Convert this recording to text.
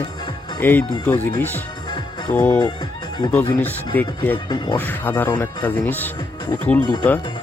এই দুটো জিনিস। তো দুটো জিনিস দেখতে একদম অসাধারণ একটা জিনিস, পুতুল দুটো।